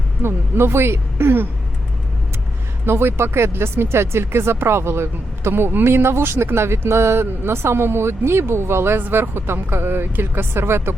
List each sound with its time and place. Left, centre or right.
0.2 s speech: right
2.8 s speech: right